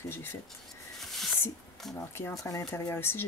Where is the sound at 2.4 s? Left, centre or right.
Left.